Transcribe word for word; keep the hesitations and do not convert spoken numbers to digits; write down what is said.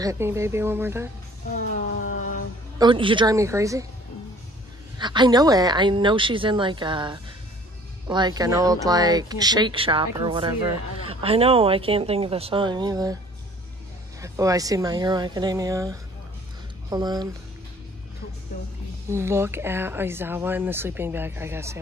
Hit Me Baby One More Time. Uh, Oh, You Drive Me Crazy? I know it. I know she's in like a, like an old Yeah, I can't like shake shop or whatever. I know, I can't think of the song either. Oh, I see My Hero Academia. Hold on. Look at Aizawa in the sleeping bag. I gotta see.